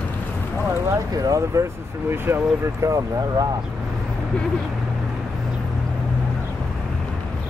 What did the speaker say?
Oh, I like it. All the verses from We Shall Overcome. That rocks.